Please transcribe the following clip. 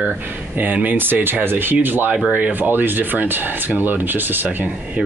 And MainStage has a huge library of all these different, it's going to load in just a second. Here.